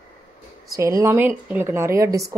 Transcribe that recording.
So எல்லாமே உங்களுக்கு நிறைய டிஸ்கவுண்ட்.